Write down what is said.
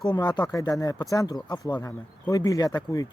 Атака йде не по центру, а флангами. Коли білі атакують.